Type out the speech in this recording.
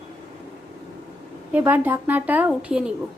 এবার ঢাকনাটা উঠিয়ে নিব।